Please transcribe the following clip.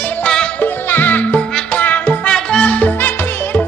Lila lila akang pagoh.